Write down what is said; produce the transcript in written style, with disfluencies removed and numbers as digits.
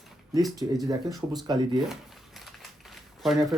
List, এই যে দেখেন সবুজ কালি দিয়ে ফরেন।